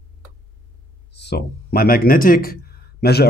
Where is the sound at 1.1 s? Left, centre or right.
Left.